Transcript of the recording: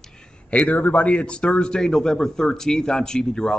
Hey there, everybody. It's Thursday, November 13th. I'm Chief Meteorologist.